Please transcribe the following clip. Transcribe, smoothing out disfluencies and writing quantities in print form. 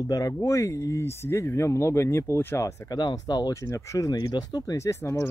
Дорогой, и сидеть в нем много не получалось. А когда он стал очень обширный и доступный, естественно, можно